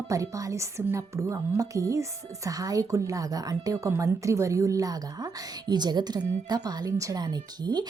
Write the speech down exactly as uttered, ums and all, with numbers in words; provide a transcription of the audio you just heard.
పరిపాలిస్తున్నప్పుడు అమ్మకి సహాయకుల్లాగా, అంటే ఒక మంత్రివర్యుల్లాగా ఈ జగత్తునంతా పాలించడానికి.